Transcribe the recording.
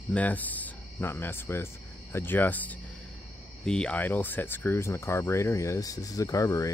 Not mess with, adjust the idle set screws in the carburetor. Yes, this is a carburetor.